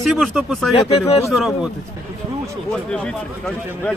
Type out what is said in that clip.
Спасибо, что посоветовали, буду работать. После жителей, скажите, вы.